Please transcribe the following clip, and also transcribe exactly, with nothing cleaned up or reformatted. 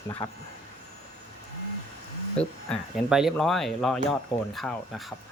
นะครับ ปึ๊บอ่ะเห็นไปเรียบร้อย รอยอดโอนเข้านะครับ